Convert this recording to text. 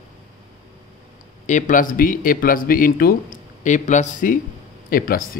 A plus B, A plus B into A plus C, A plus C.